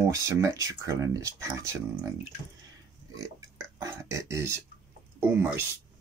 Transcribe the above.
More symmetrical in its pattern, and it is almost